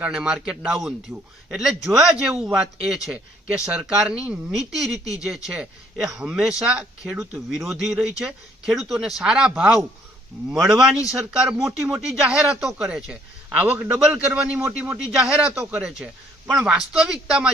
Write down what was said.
કારણે market down થયું. એટલે જોયા જેવું વાત એ છે કે સરકારની નીતિ રીતિ જે છે એ હંમેશા ખેડૂત વિરોધી રહી છે. ખેડૂતોને સારા ભાવ મળવાની સરકાર મોટી મોટી જાહેરાતો કરે છે, આવક ડબલ કરવાની મોટી મોટી જાહેરાતો કરે છે, પણ વાસ્તવિકતામાં